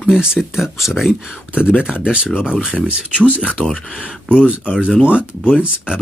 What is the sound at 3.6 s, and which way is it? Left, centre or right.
Speech, left.